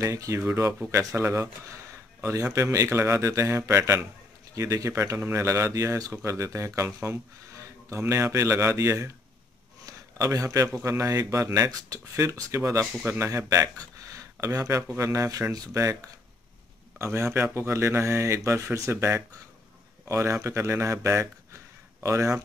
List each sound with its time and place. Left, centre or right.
0.0 s a man's voice: right
2.5 s a man's voice: right
13.7 s a sound: right
15.0 s a man's voice: right
17.0 s a man's voice: right